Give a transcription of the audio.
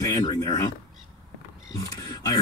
Pandering there, huh? I